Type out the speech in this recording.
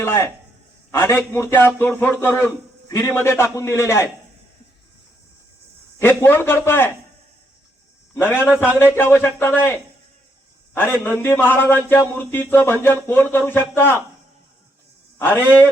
आहे. अनेक मूर्त्या तोडफोड करून विहिरीमध्ये टाकून दिलेल्या आहेत. हे कोण करताय? नव्यानं सांगण्याची आवश्यकता नाही. अरे, नंदी महाराजांच्या मूर्तीचं भंजन कोण करू शकता? अरे.